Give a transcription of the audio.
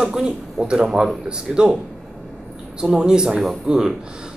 くにお寺もあるんですけど、そのお兄さん曰く、